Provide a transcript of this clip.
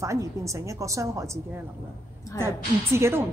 反而變成一個傷害自己嘅能量，就係自己都唔。